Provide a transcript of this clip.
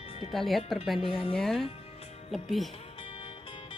Kita lihat perbandingannya lebih.